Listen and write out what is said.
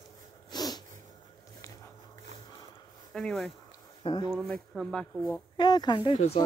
Anyway, you want to make a come back or what? Yeah, I can do.